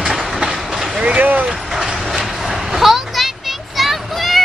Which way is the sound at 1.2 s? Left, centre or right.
Right.